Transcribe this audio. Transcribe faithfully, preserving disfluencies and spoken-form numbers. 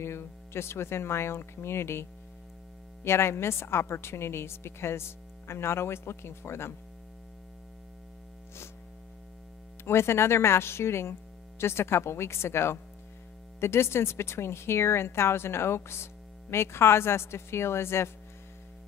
Just within my own community. Yet I miss opportunities because I'm not always looking for them. With another mass shooting just a couple weeks ago, the distance between here and Thousand Oaks may cause us to feel as if